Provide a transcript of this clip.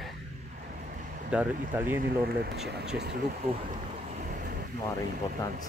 Dar italienilor le place acest lucru, nu are importanță.